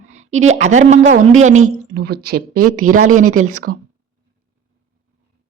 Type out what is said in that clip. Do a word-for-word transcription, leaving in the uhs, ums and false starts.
ఇది అధర్మంగా ఉంది అని నువ్వు చెప్పే తీరాలి అని తెలుసుకో.